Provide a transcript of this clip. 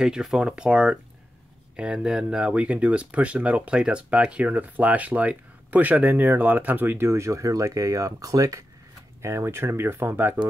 Take your phone apart, and then what you can do is push the metal plate that's back here under the flashlight, push that in there, and a lot of times what you do is you'll hear like a click, and when you turn your phone back over,